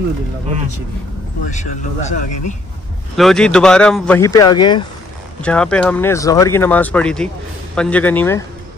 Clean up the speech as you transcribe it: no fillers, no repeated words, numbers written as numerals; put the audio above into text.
बहुत अच्छी थी माशाअल्लाह, मज़ा आ गया। नहीं लो जी, दोबारा हम वहीं पे आ गए हैं जहाँ पे हमने ज़ोहर की नमाज़ पढ़ी थी पंजगनी में।